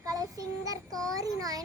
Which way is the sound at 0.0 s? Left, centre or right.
Right.